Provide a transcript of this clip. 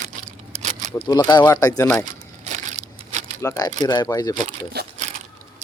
पण तुला काय वाटायचं नाही, तुला काय फिरायला पाहिजे फक्त.